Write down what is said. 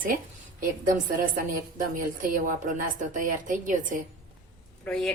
છે. એકદમ સરસ અને એકદમ હેલ્થી એવો આપણો નાસ્તો તૈયાર થઈ ગયો છે. આપણો એક.